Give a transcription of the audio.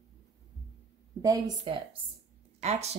Baby steps. Action.